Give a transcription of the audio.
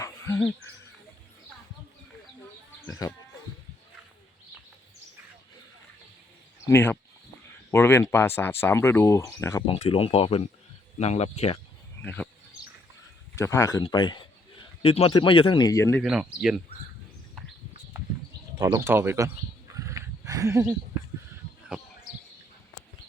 นะครับ นี่ครับ บริเวณปราสาทสามฤดูนะครับของที่หลวงพ่อเพิ่นนั่งรับแขกนะครับ จะพาขึ้นไป ยึดมาถึงมาอยู่ทางนี้เย็นดิพี่น้องเย็น ถอดรองเท้าไปก่อน ครับ